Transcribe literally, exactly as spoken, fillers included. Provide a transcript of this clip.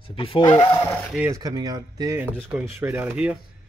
So before, air is coming out there and just going straight out of here.